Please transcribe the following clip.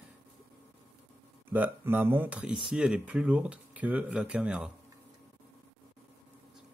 Bah, ma montre ici, elle est plus lourde que la caméra.